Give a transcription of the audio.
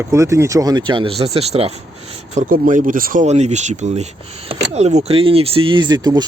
Коли ти нічого не тянеш, за це штраф. Фаркоп має бути схований, відщіплений. Але в Україні всі їздять, тому що.